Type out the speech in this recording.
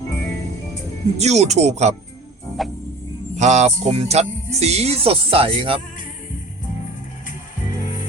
YouTube ครับ ภาพคมชัดสีสดใสครับ